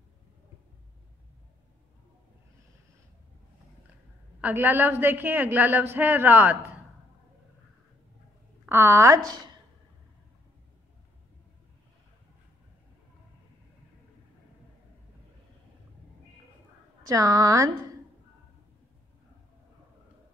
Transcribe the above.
अगला लफ्ज़ देखें। अगला लफ्ज़ है रात। आज, चांद।